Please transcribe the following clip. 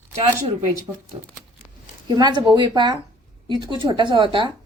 400 रुपयाची फक्त. हे माझा भाऊ आहे पा, इतकू छोटासा होता.